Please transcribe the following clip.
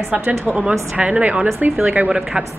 I slept until almost 10 and I honestly feel like I would have kept